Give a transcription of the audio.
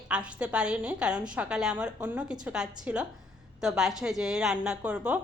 আসতে পারিনি, কারণ সকালে আমার অন্য কিছু কাজ ছিল। তো বাসায় যেয়ে রান্না করব।